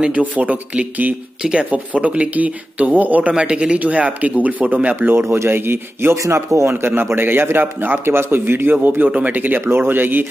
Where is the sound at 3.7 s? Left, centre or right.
Right.